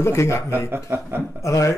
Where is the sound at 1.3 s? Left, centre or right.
Left.